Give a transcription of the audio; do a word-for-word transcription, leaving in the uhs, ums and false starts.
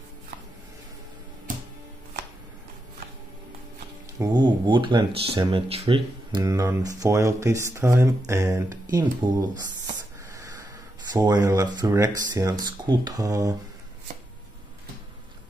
Ooh, Woodland Cemetery, non-foil this time, and Impulse. Foil Phyrexian Scouter.